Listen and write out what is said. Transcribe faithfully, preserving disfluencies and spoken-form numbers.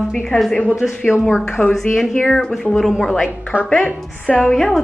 because it will just feel more cozy in here with a little more like carpet. So yeah, let's